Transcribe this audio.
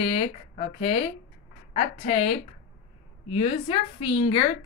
Okay? A tape. Use your finger.